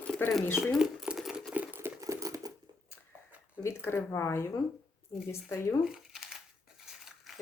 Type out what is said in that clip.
Перемішую, відкриваю і дістаю.